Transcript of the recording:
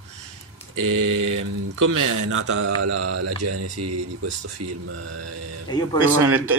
E com'è nata la genesi di questo film? E io Questo.